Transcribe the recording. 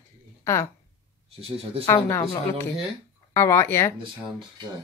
Oh. So you see, so this hand, this Oh, no, I'm not looking. hand on here. All right, yeah. And this hand there.